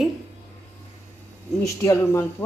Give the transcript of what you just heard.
মিষ্টি আলুর মালপোয়া।